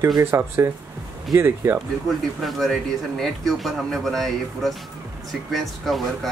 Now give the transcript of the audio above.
के हिसाब से। ये देखिए आप, बिल्कुल डिफरेंट वैरायटी है सर। नेट के ऊपर हमने बनाया ये पूरा सीक्वेंस का वर्क।